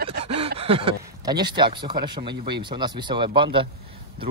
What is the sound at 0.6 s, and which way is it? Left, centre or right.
Speech, centre.